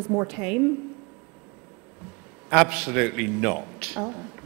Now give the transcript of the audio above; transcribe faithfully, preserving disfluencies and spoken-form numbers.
More time? Absolutely not. Oh.